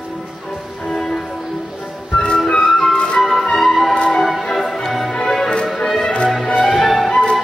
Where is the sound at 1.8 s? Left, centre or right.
Left.